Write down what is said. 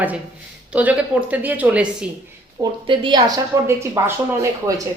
তোজোকে পড়তে দিয়ে চলে এসেছি। পড়তে দিয়ে আসার পর দেখছি বাসন অনেক হয়েছে।